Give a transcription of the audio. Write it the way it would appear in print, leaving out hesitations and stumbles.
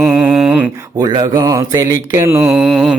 உலகம் செழிக்கணும்.